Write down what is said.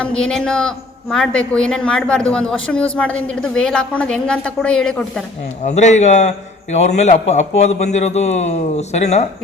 ನಮ್ಗೆ ಏನೇನು ಮಾಡಬೇಕು, ಏನೇನು ಮಾಡಬಾರ್ದು, ಒಂದು ವಾಶ್ರೂಮ್ ಯೂಸ್ ಮಾಡೋದ್ರಿಂದ ಹಿಡಿದು ವೇಲ್ ಹಾಕೊಳೋದು ಹೆಂಗಂತ ಕೂಡ ಹೇಳಿಕೊಡ್ತಾರೆ. ಅಂದ್ರೆ ಈಗ ಅವ್ರ ಮೇಲೆ ಅಪವಾದ ಬಂದಿರೋದು ಸರಿನಾ?